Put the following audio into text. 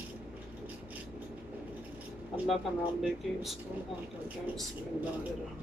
अल्लाह का नाम लेके इसको ऑन करते हैं। बिस्मिल्लाहिर्रहमानिर्रहीम।